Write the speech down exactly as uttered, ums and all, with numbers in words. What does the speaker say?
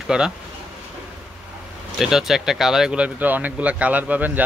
করা। এটা হচ্ছে একটা কালার, এগুলোর ভিতরে অনেকগুলো কালার পাবেন।